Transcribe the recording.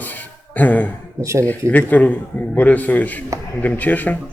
Начальник відділу. Віктор Борисович Демчишин.